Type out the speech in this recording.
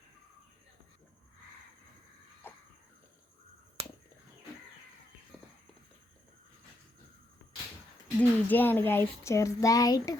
ഇത് വിജയാണ് ഗൈസ്, ചെറുതായിട്ട്.